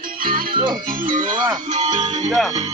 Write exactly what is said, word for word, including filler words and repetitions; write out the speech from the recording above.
Satu, dua, tiga.